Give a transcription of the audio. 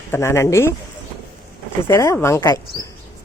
చెప్తున్నానండి. చూసారా వంకాయ.